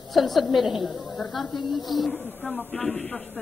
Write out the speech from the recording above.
संसद में रहेंगे। सरकार कह रही है कि सिस्टम अपना निष्पक्ष।